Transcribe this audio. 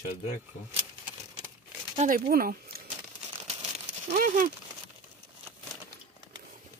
Ce dracu. Da, dar e bună.